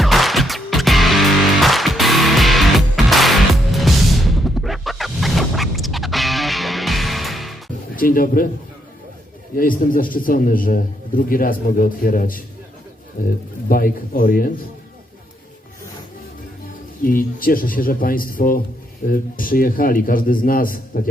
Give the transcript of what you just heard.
Dzień dobry. Ja jestem zaszczycony, że drugi raz mogę otwierać Bike Orient. I cieszę się, że Państwo przyjechali. Każdy z nas, tak.